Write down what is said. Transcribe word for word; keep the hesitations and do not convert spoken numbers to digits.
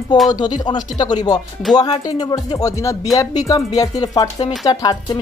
পদ্ধতিত অনুষ্ঠিত কৰিব। গুৱাহাটী ইউনিভাৰ্চিটিৰ অধীনত B A, B com, B S চিৰ first semester, third semester.